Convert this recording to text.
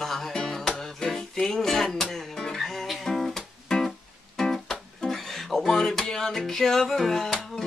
Buy all of the things I never had. I wanna be on the cover of.